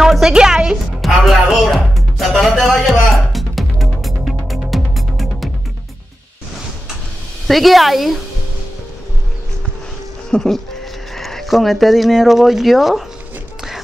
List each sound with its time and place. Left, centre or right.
0.3 s a woman's voice: centre
1.0 s music: centre
7.4 s speech: centre
10.3 s speech: left
11.1 s speech: centre